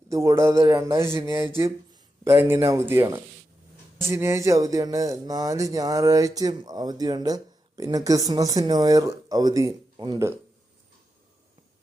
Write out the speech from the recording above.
ഇതുകൂടാതെ രണ്ടാം ശനിയാഴ്ച ബാങ്കിന് അവധിയാണ്. ശനിയാഴ്ച അവധിയുണ്ട്. 4 ഞായറാഴ്ചയും അവധിയുണ്ട്. പിന്നെ Christmas, new year അവധി ഉണ്ട്.